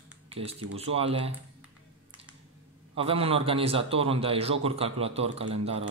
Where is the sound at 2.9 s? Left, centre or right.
Centre.